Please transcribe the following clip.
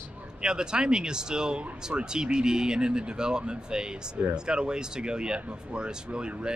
Yeah, the timing is still sort of TBD and in the development phase. Yeah. It's got a ways to go yet before it's really